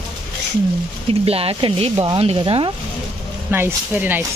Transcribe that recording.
ఇది బ్లాక్ అండి, బాగుంది కదా, nice, very nice.